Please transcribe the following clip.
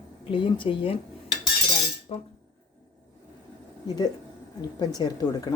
Clean ചെയ്യാൻ ഒരല്പം ഇത് അല്പം ചേർത്ത് കൊടുക്കണം.